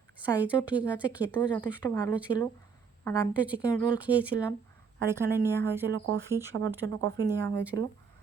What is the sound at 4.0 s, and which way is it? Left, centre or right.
Speech, centre.